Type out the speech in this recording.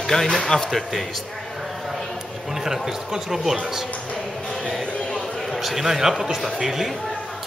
Είναι aftertaste. Λοιπόν, είναι χαρακτηριστικό της ρομπόλας. Που ξεκινάει από το σταφύλι.